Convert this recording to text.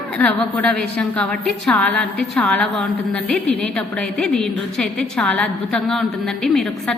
రవ్వ కూడా వేసాం కాబట్టి చాలా అంటే చాలా బాగుంటుందండి. తినేటప్పుడు అయితే దీని రుచి అయితే చాలా అద్భుతంగా ఉంటుందండి. మీరు ఒకసారి